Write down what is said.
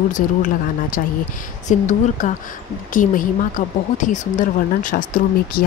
ज़रूर लगाना चाहिए। सिंदूर की महिमा का बहुत ही सुंदर वर्णन शास्त्रों में किया।